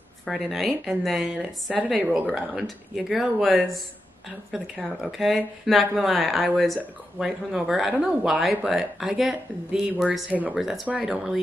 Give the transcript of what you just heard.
Friday night, and then Saturday rolled around. Your girl was out for the count, okay? Not gonna lie, I was quite hungover. I don't know why, but I get the worst hangovers. That's why I don't really